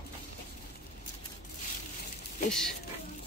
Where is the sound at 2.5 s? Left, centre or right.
Centre.